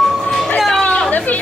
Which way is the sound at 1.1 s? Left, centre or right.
Left.